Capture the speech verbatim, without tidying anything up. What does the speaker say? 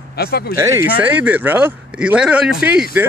I fucking was Hey, you saved it, bro. You landed on your feet, dude.